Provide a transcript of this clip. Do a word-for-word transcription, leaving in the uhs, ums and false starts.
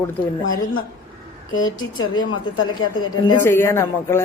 കൊടുത്തു. പിന്നെ മരുന്ന് കയറ്റി ചെറിയ മത്തിത്തലയ്ക്കകത്ത് കയറ്റി. എന്ത് ചെയ്യാനാ മക്കളെ?